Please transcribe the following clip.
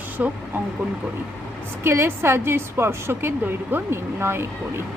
অঙ্কন করি। স্কেলের সাহায্যে স্পর্শকের দৈর্ঘ্য নির্ণয় করি।